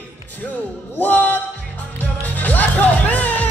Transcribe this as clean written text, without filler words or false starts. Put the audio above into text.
2, 1. Let's go!